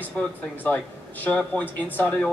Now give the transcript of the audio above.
Facebook, things like SharePoint inside of the